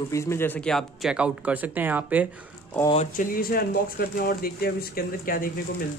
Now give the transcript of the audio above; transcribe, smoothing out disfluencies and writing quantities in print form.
Rupees में, जैसे कि आप चेकआउट कर सकते हैं यहाँ पे। और चलिए इसे अनबॉक्स करते हैं और देखते हैं अब इसके अंदर क्या देखने को मिलता।